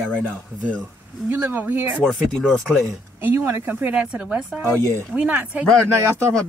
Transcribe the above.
Right now, Ville. You live over here? 450 North Clinton. And you want to compare that to the west side? Oh, yeah. We not taking Bro, now y'all start from.